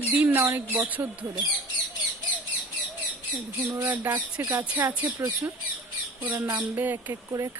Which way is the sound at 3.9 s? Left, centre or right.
Right.